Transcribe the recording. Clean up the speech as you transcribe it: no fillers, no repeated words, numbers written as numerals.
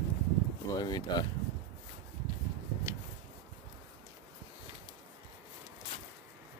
No ei mitään.